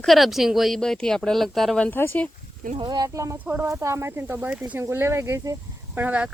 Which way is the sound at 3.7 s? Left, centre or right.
Right.